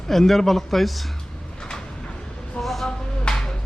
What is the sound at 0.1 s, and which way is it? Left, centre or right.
Speech, centre.